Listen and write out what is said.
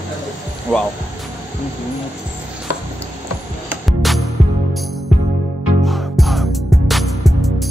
Wow.